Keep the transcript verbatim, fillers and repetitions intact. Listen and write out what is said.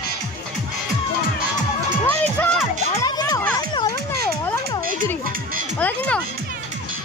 हलाइदिनु, हलाइदिनु, हलाउनु, हलाउनु, एकचोटि हलाइदिनु।